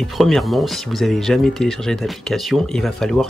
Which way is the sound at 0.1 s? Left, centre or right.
Centre.